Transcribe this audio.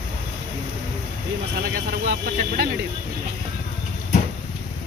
ये मसाला कैसा रहा आपका? चटपटा मीडियम?